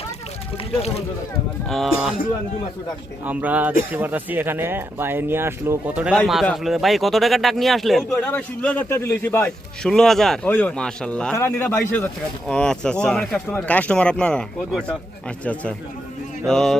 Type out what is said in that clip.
আমরা দেখতে পারতাছি এখানে ভাই নিয়ে আসলো, কত টাকা মাছ আসলো ভাই? কত টাকার ডাক নিয়ে আসলেন? 16,000 টাকা দিলেছি ভাই। 16,000? ওই, ওই। মাশাল্লাহ। তারা নিরা 22,000 টাকা। ও আচ্ছা আচ্ছা, কাস্টমার আপনারা? আচ্ছা আচ্ছা, তো।